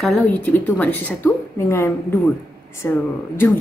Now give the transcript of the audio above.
Kalau YouTube itu manusia satu dengan dua. So, jom.